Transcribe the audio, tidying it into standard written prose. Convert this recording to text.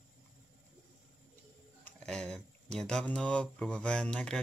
Niedawno próbowałem nagrać.